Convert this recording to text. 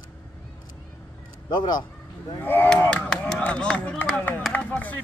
Dobra.